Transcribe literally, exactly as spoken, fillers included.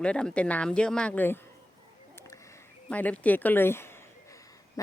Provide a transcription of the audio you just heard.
แล้วดำแต่หนามเยอะมากเลย ไมเลิฟเจก็เลย